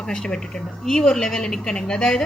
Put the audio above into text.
കഷ്ടപ്പെട്ടിട്ടുണ്ട് ഈ ഒരു ലെവലിൽ നിൽക്കണമെങ്കിൽ. അതായത്.